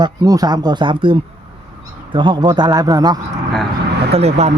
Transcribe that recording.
มักหมู่ 3 ก็ 3 ตื่ม แต่เฮาก็บ่ตาหลายปานนั้นเนาะ ค่ะ แต่เลขบ้าน